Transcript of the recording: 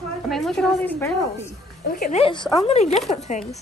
I mean, look at all these barrels. Look at this. I'm getting different things.